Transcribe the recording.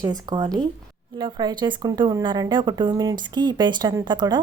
చేసుకోవాలి. ఇలా ఫ్రై చేసుకుంటూ ఉన్నారంటే ఒక 2 మినిట్స్కి ఈ పేస్ట్ అంతా కూడా.